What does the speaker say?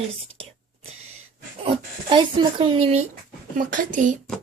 알려드릴게요. 아이스 마카롱님이 막 할 때.